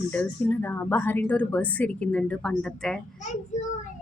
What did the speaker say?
പിന്നെ ദാ ബഹറിന്റെ ഒരു ബസ് ഇരിക്കുന്നുണ്ട് പണ്ടത്തെ.